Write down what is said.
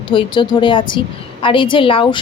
ধৈর্য ধরে আছি। আর এই যে লাউ।